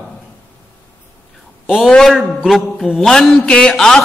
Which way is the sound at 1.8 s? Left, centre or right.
Centre.